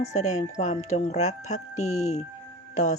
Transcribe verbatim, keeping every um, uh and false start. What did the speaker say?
แสดงความจงรักภักดีต่อ